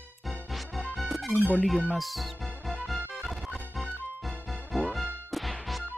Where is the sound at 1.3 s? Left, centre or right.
Left.